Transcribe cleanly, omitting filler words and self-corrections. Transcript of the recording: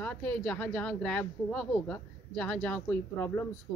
है, जहाँ जहाँ ग्रैब हुआ होगा, जहाँ जहाँ कोई प्रॉब्लम्स हो।